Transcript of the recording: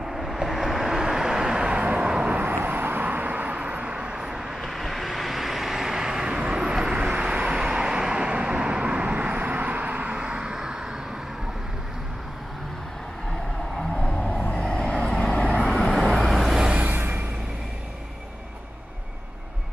(no speech)